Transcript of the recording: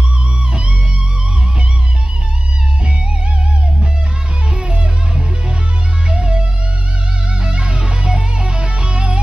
(no speech)